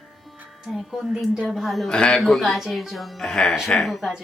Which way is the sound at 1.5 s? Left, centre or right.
Centre.